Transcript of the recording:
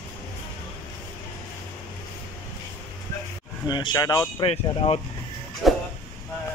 Shout out pre, shout out.